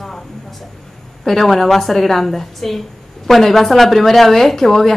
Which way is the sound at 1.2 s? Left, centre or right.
Centre.